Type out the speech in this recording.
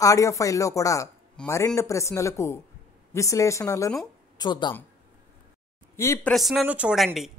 Audio ఫైల్లో కూడా మరిన్ని ప్రశ్నలకు విశ్లేషణలను చూద్దాం. ఈ ప్రశ్నను చూడండి.